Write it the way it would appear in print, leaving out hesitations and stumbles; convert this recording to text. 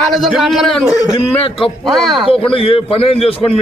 దిమ్మె cup అంటుకోకుండా ఏ పని ఏం చేసుకోండి.